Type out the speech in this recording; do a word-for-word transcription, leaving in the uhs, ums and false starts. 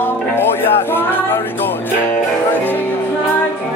Oh yeah, she's very good.